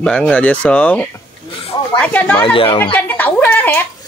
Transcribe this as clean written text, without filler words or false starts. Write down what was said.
Bán vé số. Ở trên đó nó thiệt, ở trên cái tủ đó đó thiệt.